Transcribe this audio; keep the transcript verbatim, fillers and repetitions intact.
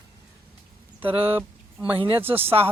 तर महिन्याचं सहा.